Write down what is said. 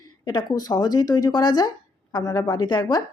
এটা খুব সহজেই তৈরি করা যায়। আপনারা বাড়িতে একবার।